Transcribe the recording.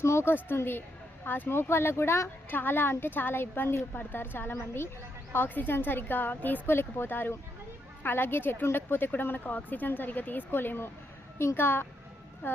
Smoke వస్తుంది. ఆ smoke వల్ల కూడా చాలా అంటే చాలా ఇబ్బంది పడతారు చాలామంది. ఆక్సిజన్ సరిగ్గా తీసుకోలేకపోతారు. అలాగే చెట్లు ఉండకపోతే కూడా మనకు ఆక్సిజన్ సరిగ్గా తీసుకోలేము. ఇంకా.